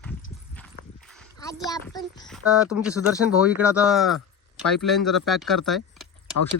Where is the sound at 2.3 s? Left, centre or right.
Centre.